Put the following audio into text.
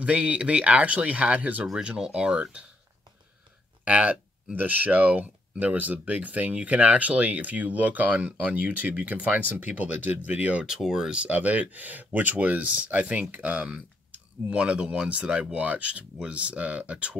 They actually had his original art at the show. There was a big thing. You can actually, if you look on YouTube, you can find some people that did video tours of it, which was, I think, one of the ones that I watched was a tour.